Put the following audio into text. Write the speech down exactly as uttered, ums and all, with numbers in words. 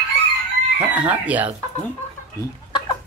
Hết hết giờ. Ừ. Ừ.